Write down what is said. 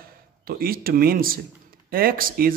तो it means x is